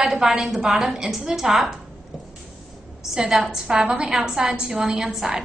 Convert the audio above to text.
By dividing the bottom into the top. So that's 5 on the outside, 2 on the inside.